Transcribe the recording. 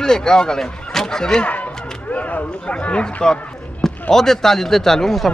Que legal, galera. Ó, pra você ver. Muito top. Ó o detalhe, vou mostrar.